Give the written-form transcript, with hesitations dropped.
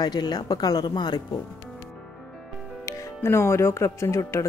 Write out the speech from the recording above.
കാര്യമില്ല, അപ്പോൾ കളറ് മാറിപ്പോവും. അങ്ങനെ ഓരോ ക്രപ്സും ചുട്ടെടുക്കുക.